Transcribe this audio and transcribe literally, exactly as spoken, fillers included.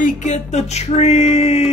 We get the tree!